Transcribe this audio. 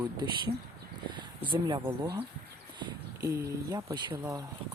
Дощі, земля волога, і я почала.